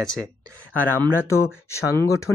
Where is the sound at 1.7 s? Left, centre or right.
Centre.